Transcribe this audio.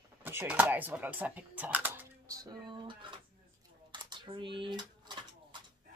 Let me show you guys what else I picked up. 2, 3.